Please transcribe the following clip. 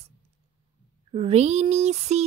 Rainy season.